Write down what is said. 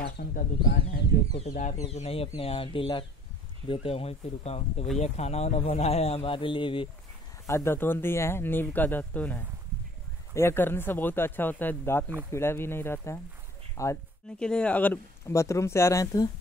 Ration का दुकान है जो कोटेदार लोग नहीं अपने यहाँ डीलर देते हैं, वहीं पे रुका हूँ। तो भैया खाना वाना बनाए हैं हमारे लिए भी। आज दतुन दिए हैं, नीम का दतुन है। यह करने से बहुत अच्छा होता है, दांत में कीड़ा भी नहीं रहता है। आज के लिए अगर बाथरूम से आ रहे हैं तो।